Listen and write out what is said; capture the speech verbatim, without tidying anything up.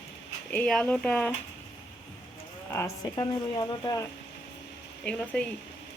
এই আলোটা আর সেখানের ওই আলোটা, এগুলো সেই।